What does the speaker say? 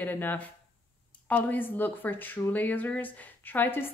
Enough. Always look for true lasers. Try to